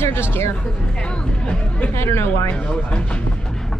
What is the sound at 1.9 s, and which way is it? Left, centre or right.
Speech, left.